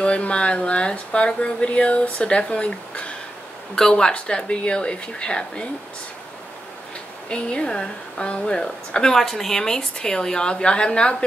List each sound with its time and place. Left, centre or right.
0.0 s speech: left
7.2 s a woman's voice: centre